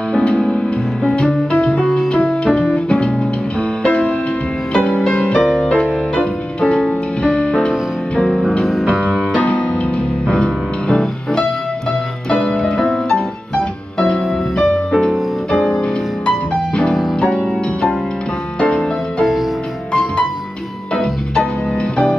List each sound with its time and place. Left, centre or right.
0.1 s music: centre
5.4 s music: centre
6.1 s music: centre
8.2 s music: centre
8.6 s music: centre
9.3 s music: left
12.7 s music: centre
15.5 s music: centre
16.3 s music: centre
18.6 s music: centre